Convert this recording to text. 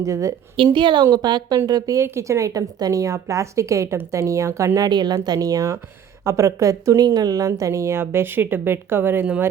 இந்தியாவில் அவங்க back பண்ணுறப்பயே kitchen items தனியாக, பிளாஸ்டிக் ஐட்டம் தனியாக, கண்ணாடி எல்லாம் தனியாக, அப்புறம் துணிங்கள்லாம் தனியாக, bedsheet, bed cover இந்த மாதிரி.